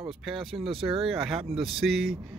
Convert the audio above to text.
I was passing this area, I happened to see